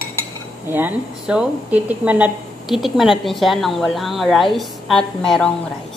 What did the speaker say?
Ayan. So, titikman natin siya ng walang rice at merong rice.